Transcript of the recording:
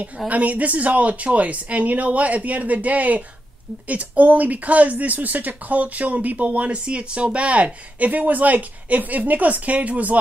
Right. I mean, this is all a choice. And you know what? At the end of the day, it's only because this was such a cult show and people want to see it so bad. If it was like, if Nicolas Cage was